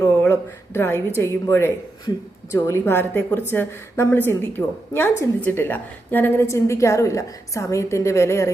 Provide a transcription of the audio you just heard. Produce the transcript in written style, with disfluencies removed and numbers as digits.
Drive ചെയ്യുമ്പോഴേ ജോലി ഭാരത്തെക്കുറിച്ച് നമ്മൾ ചിന്തിക്കുമോ? ഞാൻ ചിന്തിച്ചിട്ടില്ല. ഞാനങ്ങനെ ചിന്തിക്കാറുമില്ല. സമയത്തിന്റെ വില.